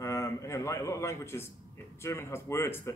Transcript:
And like a lot of languages, German has words that